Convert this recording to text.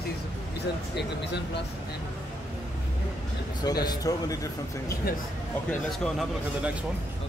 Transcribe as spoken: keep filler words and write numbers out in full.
This is mise en like mise en place and So there's so many different things here. Yes. Okay, let's go and have a look at the next one.